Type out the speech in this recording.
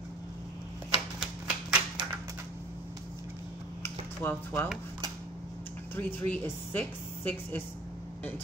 12, 12. 3, 3 is 6. 6 is